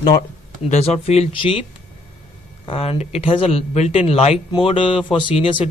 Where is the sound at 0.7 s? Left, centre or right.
Left.